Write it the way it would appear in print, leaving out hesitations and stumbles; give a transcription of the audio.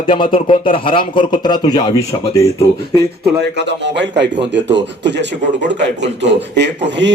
माध्यमातून कोणतर हरामखोर कुत्रा तुझ्या आयुष्यामध्ये येतो. हे तुला एखादा मोबाईल काय घेऊन देतो, तुझ्याशी गोड गोड काय बोलतो. हे पोरी.